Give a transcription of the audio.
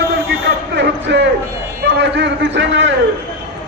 আমাদেরকে কাঁদতে হচ্ছে নামাজের বিছানায়।